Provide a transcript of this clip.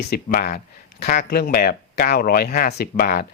20 บาท ค่าเครื่องแบบ 950 บาท